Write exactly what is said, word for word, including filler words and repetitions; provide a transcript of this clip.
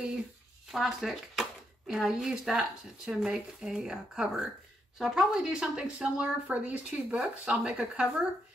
Plastic, and I used that to make a, a cover. So I'll probably do something similar for these two books. I'll make a cover.